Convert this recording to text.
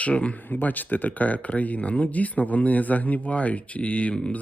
Бачите, така країна. Ну, дійсно, вони загнівають і.